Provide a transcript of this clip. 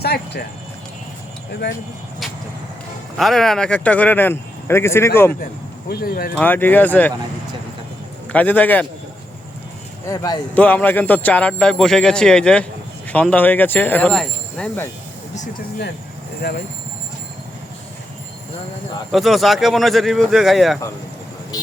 চারটা এই বাইরে। আরে নেন, এক একটা করে নেন। এটা কি চিনি কম? ওই যে বাইরে। হ্যাঁ, ঠিক আছে, খাইতে থাকেন। এ ভাই। তো আমরা কিন্তু চার আড্ডায় বসে গেছি, এই যে সন্ধ্যা হয়ে গেছে এখন। ভাই, নাইম ভাই, বিস্কুট নেন। এই যা ভাই। ও তো চা কেমন হয়েছে রিভিউ দিয়ে খাইয়া?